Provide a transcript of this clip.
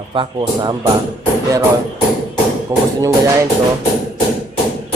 Pako Samba. Pero kung gusto nyo gayahin to,